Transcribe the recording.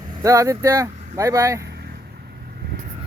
चल Aditya, bye bye.